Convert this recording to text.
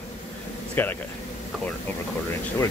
It's got like a quarter, over a quarter inch. So we're